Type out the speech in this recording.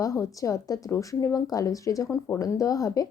হচ্ছে, অর্থাৎ রসুন এবং কালো জিরে যখন ফোড়ন দেওয়া হবে।